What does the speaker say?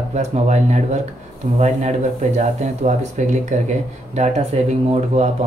आपके पास mobile network, तो mobile network पे जाते हैं तो आप इस पर क्लिक करके data saving mode को आप।